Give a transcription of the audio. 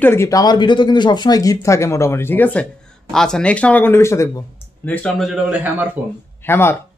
Gift আমার ভিডিওতে কিন্তু সবসময় গিফট থাকে মোটামুটি, ঠিক আছে? আচ্ছা, নেক্সট আমরা কোন ডিভাইসটা দেখবো? নেক্সট আমরা যেটা বলে hammer phone. Hammer.